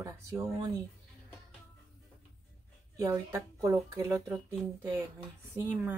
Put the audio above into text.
Coloración y ahorita coloqué el otro tinte encima.